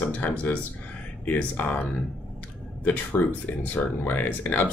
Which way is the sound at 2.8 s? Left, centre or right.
Left.